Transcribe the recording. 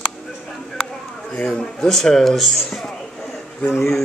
And this has been used.